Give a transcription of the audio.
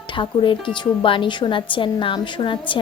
ঠাকুরের কিছু বাণী শোনাচ্ছেন, নাম শোনাচ্ছেন।